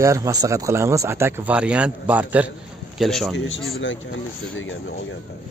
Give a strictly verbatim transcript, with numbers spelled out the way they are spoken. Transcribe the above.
Maslahat qilamiz. Atak variant barter kelisha olmaymiz. Eshigi bilan komissiya degan men olgan payt.